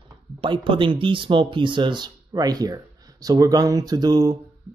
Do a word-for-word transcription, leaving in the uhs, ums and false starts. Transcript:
by putting these small pieces right here. So we're going to do